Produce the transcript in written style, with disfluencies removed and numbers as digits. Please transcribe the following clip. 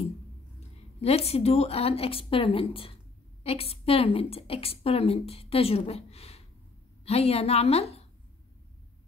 Let's do an experiment. Experiment, experiment، تجربة. هيا نعمل.